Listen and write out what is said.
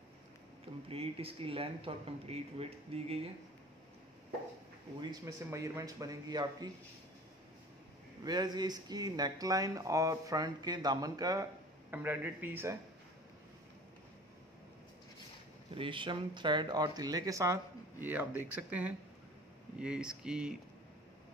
Complete इसकी length और complete width दी गई है, पूरी इसमें से मेजरमेंट्स बनेंगी आपकी। वेयर्स ये इसकी नेक लाइन और फ्रंट के दामन का एम्ब्रॉयडर्ड पीस है, रेशम थ्रेड और तिल्ले के साथ। ये आप देख सकते हैं। ये इसकी।